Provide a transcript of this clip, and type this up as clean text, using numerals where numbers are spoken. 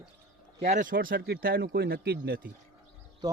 ક્યારે short circuit થાય એનું કોઈ નક્કી જ નથી. તો.